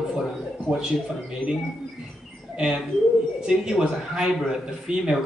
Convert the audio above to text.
For the courtship, for the mating. And since he was a hybrid, the female.